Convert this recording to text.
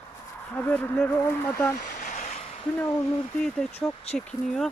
Haberleri olmadan günah olur diye de çok çekiniyor.